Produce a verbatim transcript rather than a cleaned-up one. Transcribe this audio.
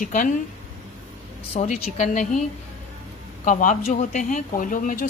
Chicken, sorry chicken नहीं, कबाब जो होते हैं कोयलों में जो।